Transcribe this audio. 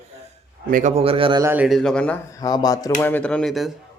Makeup वगैरे करायला ladies लोकांना. हा बाथरूम आहे मित्रांनो इथे.